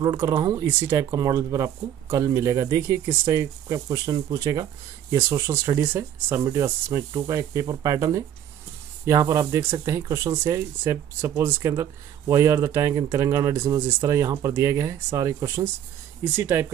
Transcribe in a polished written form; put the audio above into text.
Upload कर रहा हूँ, इसी टाइप का मॉडल पेपर आपको कल मिलेगा। देखिए किस टाइप का क्वेश्चन पूछेगा। ये सोशल स्टडीज़ है, समेटिव असेसमेंट 2 का एक पेपर पैटर्न है। यहाँ पर आप देख सकते हैं क्वेश्चन है, सपोज इसके अंदर why are the tank in Telangana dismissed, इस तरह यहाँ पर दिया गया है सारे क्वेश्चंस इसी टाइप।